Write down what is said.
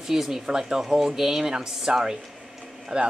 Confused me for like the whole game, and I'm sorry about.